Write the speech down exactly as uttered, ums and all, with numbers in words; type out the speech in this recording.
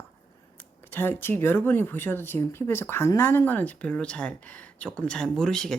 자, 지금 여러분이 보셔도 지금 피부에서 광 나는 거는 별로 잘 조금 잘 모르시겠죠.